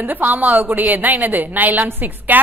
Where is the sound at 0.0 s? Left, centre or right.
Right.